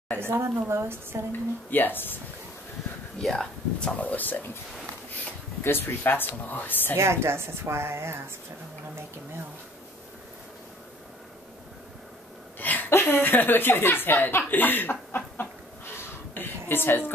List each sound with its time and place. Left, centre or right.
0.2 s a woman's voice: right
1.7 s speech: left
3.2 s speech: centre
4.0 s speech: left
5.6 s speech: left
7.0 s a woman's voice: right
12.5 s a sound: left
13.0 s speech: left